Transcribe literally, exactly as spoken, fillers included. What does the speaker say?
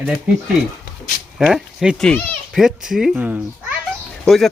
এটা ফিফটি। হ্যাঁ, ফিফটি। ফেটছি। হুম। ওই যে।